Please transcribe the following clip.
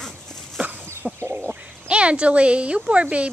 Angelee, you poor baby.